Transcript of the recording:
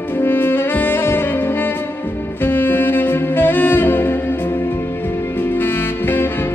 (no speech)